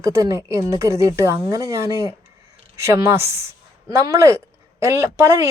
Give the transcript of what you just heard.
തന്നെ എന്ന് കരുതിയിട്ട് അങ്ങനെ ഞാൻ ഷമ്മാസ്, നമ്മൾ പല.